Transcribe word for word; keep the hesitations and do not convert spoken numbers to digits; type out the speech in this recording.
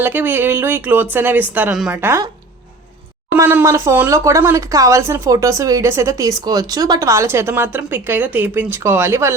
వాళ్ళకి వీళ్ళు ఈ క్లోత్స్ అనేవి ఇస్తారనమాట. మనం మన ఫోన్లో కూడా మనకి కావాల్సిన ఫొటోస్, వీడియోస్ అయితే తీసుకోవచ్చు. బట్ వాళ్ళ చేత మాత్రం పిక్ అయితే తీపించుకోవాలి. వాళ్ళు.